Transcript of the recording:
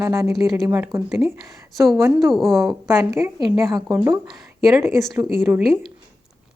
ನಾನಿಲ್ಲಿ ರೆಡಿ ಮಾಡ್ಕೊತೀನಿ. ಸೊ ಒಂದು ಪ್ಯಾನ್ಗೆ ಎಣ್ಣೆ ಹಾಕ್ಕೊಂಡು 2 ಎಸಳು ಈರುಳ್ಳಿ.